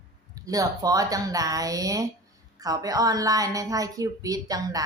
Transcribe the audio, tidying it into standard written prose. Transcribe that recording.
เลือกฝอจั่งใด เข้าไปออนไลน์ในไทยคิวปิดจั่งใด